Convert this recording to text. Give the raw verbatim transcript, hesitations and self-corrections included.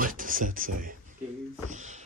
What does that say? Gays.